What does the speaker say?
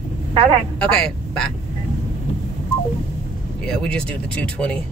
Okay. Okay, bye. Yeah, we just do the 220.